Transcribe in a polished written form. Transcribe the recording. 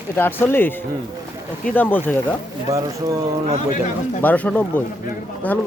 এটা 48। কি দাম বলছে কাকা? 1290 টাকা। 1290। ধান।